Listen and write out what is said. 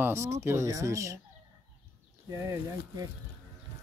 Más que quieres decir? Ya, ya hay que.